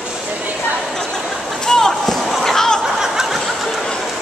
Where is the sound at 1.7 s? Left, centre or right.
Centre.